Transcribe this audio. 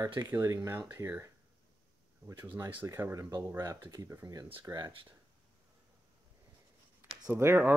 Articulating mount here, which was nicely covered in bubble wrap to keep it from getting scratched. So there are